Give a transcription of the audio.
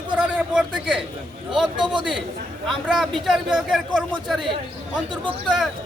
করার পর থেকে অদ্যবধি আমরা বিচার বিভাগের কর্মচারী অন্তর্ভুক্ত।